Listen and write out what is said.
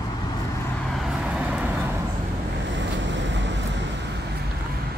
(no speech)